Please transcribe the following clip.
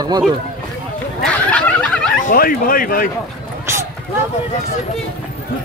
Dur. Vay vay vay.